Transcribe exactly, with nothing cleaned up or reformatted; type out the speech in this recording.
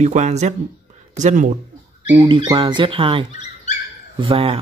Đi qua Z, Z một, U đi qua Z hai và.